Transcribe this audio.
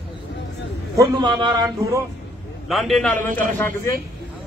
ሁሉም አማራ አንድ ሆኖ ለአንዴና ለመጨረሻ ጊዜ።